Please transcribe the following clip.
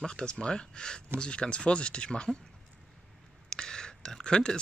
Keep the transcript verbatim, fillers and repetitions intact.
Mach das mal. Muss ich ganz vorsichtig machen. Dann könnte es